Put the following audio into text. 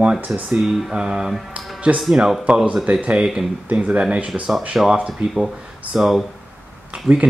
Want to see just, you know, photos that they take and things of that nature to show off to people. So we can